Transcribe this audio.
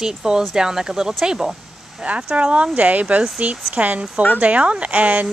Seat folds down like a little table. After a long day, both seats can fold down and